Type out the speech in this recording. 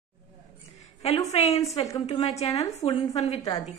Hello friends, welcome to my channel food and fun with Radhika.